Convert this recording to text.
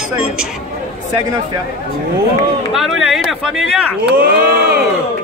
Isso aí. Segue na fé. Barulho aí, minha família!